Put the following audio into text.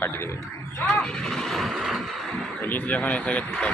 কাটিয়ে দেবে। পুলিশ যখন এসে গেছে।